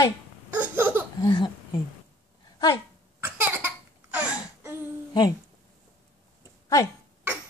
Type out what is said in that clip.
Hi. Hi. Hey. Hi.